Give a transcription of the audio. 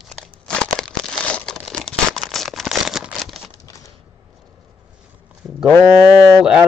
Gold out